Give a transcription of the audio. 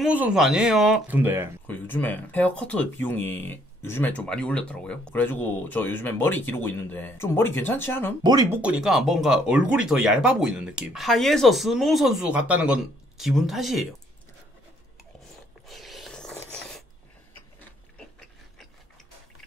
스모 선수 아니에요. 근데 그 요즘에 헤어커트 비용이 요즘에 좀 많이 올렸더라고요. 그래가지고 저 요즘에 머리 기르고 있는데 좀 머리 괜찮지 않음? 머리 묶으니까 뭔가 얼굴이 더 얇아 보이는 느낌. 하얘서 스모 선수 같다는 건 기분 탓이에요.